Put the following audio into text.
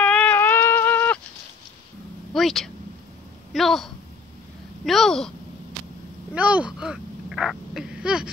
Wait. No. No. No.